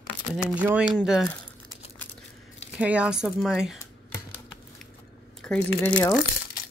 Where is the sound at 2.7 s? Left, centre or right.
Centre.